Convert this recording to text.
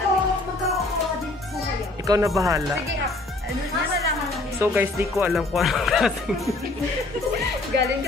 Magkakakuha din po kayo. Ikaw na bahala. Sige, ano na lang. So guys, di ko alam kung anong klaseng Galing.